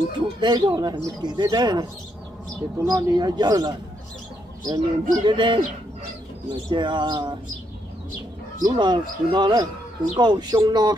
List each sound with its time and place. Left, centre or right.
0.4 s speech: centre
8.6 s speech: centre